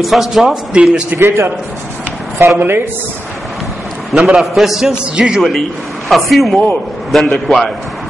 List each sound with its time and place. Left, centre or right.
0.0 s a man's voice: centre
1.1 s a man's voice: right
4.1 s a man's voice: centre
6.0 s a man's voice: centre